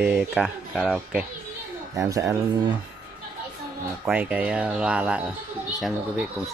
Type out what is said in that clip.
Karaoke. Em sẽ quay cái loa lại xem cho quý vị cùng.